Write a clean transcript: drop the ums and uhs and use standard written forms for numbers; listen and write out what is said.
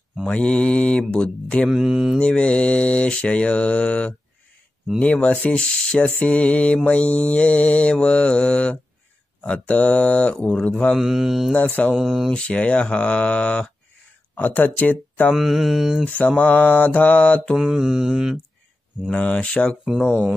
मयि बुद्धिं निवेशय। निवसिष्यसि मय्येव अत ऊर्ध्वं न संशयः। अथ चित्तं समाधातुं न शक्नोषि।